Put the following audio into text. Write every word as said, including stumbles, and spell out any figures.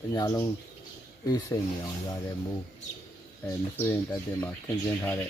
တညလုံးအေးစိမ့်နေအောင်ရွာတယ်မိုးအဲမစိုးရိမ်တိုက်တဲ့မှာခင်းကျင်းထားတဲ့။